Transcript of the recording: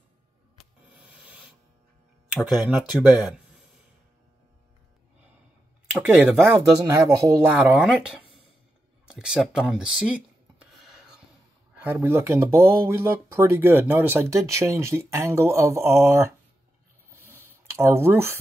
Okay, not too bad. Okay, the valve doesn't have a whole lot on it, except on the seat. How do we look in the bowl? We look pretty good. Notice I did change the angle of our roof.